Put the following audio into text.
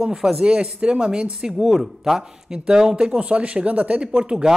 Como fazer, é extremamente seguro, tá? Então tem console chegando até de Portugal.